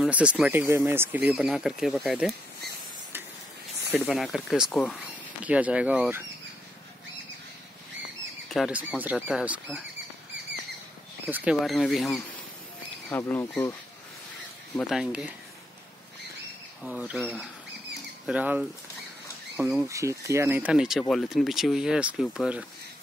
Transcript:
हमने systematic way में इसके लिए बना करके बाकायदे फिट बना करके इसको किया जाएगा और क्या रिस्पॉन्स रहता है उसका, तो इसके बारे में भी हम आप लोगों को बताएंगे। और फिलहाल हम लोगों ने किया नहीं था, नीचे पॉलीथीन बिछी हुई है, इसके ऊपर।